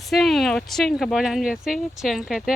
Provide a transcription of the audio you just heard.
వచ్చి ఇంకా భోజనం చేసి చేనుకైతే.